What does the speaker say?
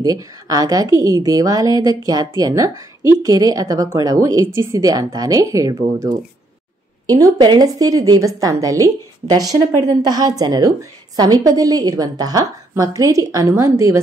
ಹಾಗಾಗಿ ಈ ದೇವಾಲಯದ ಖ್ಯಾತಿಯನ್ನ ಈ ಕೆರೆ ಅಥವಾ ಕೊಳವು ಹೆಚ್ಚಿಸಿದೆ ಅಂತಾನೆ ಹೇಳ್ಬೋದು. ಇನ್ನು ಪೆರಳಸೇರಿ ದೇವಸ್ಥಾನದಲ್ಲಿ ದರ್ಶನ ಪಡೆದಂತಹ ಜನರು ಸಮೀಪದಲ್ಲೇ ಇರುವಂತಹ ಮಕ್ರೇರಿ ಹನುಮಾನ್.